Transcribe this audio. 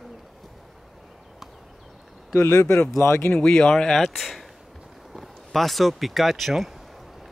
Do a little bit of vlogging. We are at Paso Picacho.